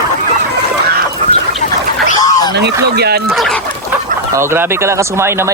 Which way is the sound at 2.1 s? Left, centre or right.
Centre.